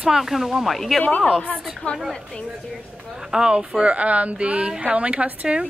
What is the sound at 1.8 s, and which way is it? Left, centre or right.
Speech, left.